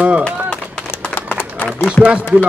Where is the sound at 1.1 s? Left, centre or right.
Left.